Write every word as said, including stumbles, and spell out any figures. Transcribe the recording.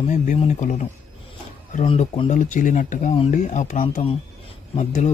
భీముని కొలను. రెండు కొండలు చీలినట్టుగా ఉండి ఆ ప్రాంతం మధ్యలో.